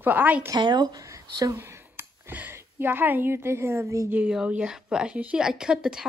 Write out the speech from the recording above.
For iKale. So yeah, I haven't used this in a video yet, but as you see, I cut the